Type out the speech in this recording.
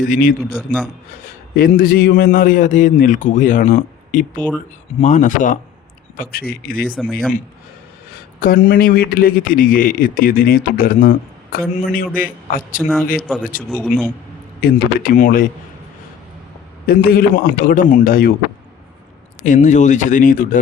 ഇതിനെ തുടർന്ന് എന്തു ചെയ്യുമെന്നറിയാതെ നിൽക്കുകയാണ് ഇപ്പോൾ മാനസ. പക്ഷേ ഇതേ സമയം കൺമണി വീട്ടിലേക്ക് തിരികെ എത്തിയതിനെ തുടർന്ന് കൺമണിയുടെ അച്ഛനാകെ പകച്ചു പോകുന്നു. എന്തു പറ്റി മോളെ, എന്തെങ്കിലും അപകടമുണ്ടായോ എന്ന് ചോദിച്ചതിനെ തുടർന്ന്.